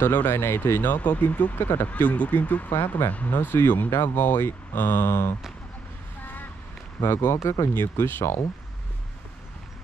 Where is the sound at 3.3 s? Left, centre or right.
Left.